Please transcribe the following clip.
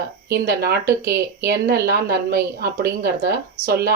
இந்த நாட்டுக்கே என்னெல்லாம் நன்மை அப்படிங்கிறத சொல்ல.